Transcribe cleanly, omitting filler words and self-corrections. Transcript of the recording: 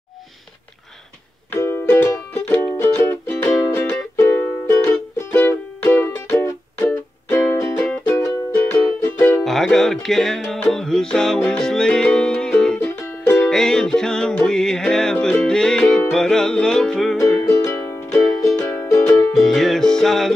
I got a gal who's always late anytime we have a date, but I love her. Yes, I